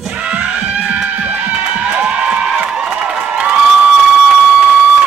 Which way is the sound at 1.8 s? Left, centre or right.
Right.